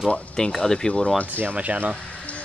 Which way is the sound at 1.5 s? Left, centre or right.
Right.